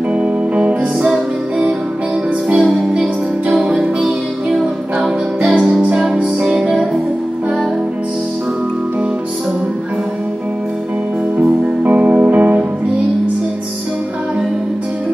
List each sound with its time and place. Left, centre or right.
0.2 s music: right
2.5 s music: centre
11.3 s music: right